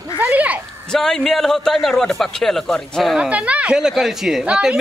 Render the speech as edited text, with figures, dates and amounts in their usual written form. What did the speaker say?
बुझलियै? जाय मेल होतै ने रोड पर खेल करै छै। खेल करै छियै ओते।